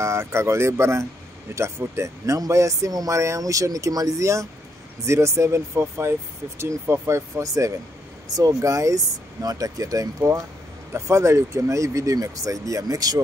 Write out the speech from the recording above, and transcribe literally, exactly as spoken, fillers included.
Cargo Laborer, nitafute. Namba ya simu mara ya mwisho nikimalizia zero seven four five one five four five four seven. So guys, nawatakia time poa. Tafadhali ukiona hii video imekusaidia, make sure.